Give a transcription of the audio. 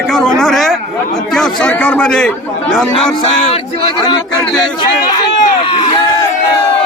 सरकार होणार आहे आणि त्या सरकारमध्ये नामदार साहेब आणि कर्जे साहेब.